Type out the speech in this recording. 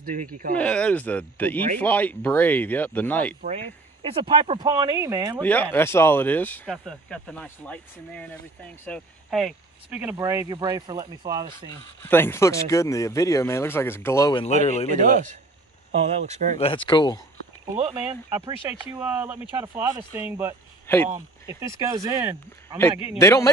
Doohickey called? Man, that is the E-Flite Brave. Yep, the Knight. Brave. It's a Piper Pawnee, man. Look at it. That's all it is. Got the nice lights in there and everything. So, hey, speaking of brave, you're brave for letting me fly this thing. Thing looks good in the video, man. It looks like it's glowing, literally. It does. Oh, that looks great. That's cool. Well, look, man, I appreciate you letting me try to fly this thing, but hey, if this goes in, I'm not getting you. They don't make